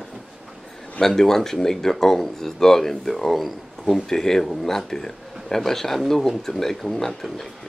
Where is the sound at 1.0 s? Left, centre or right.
Centre.